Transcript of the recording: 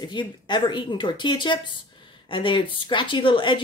If you've ever eaten tortilla chips and they have scratchy little edges,